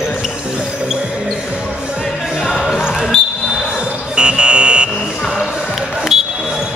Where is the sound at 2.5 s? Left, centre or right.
Centre.